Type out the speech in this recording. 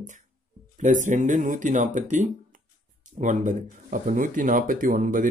Plus 2 149. அப்போ 149.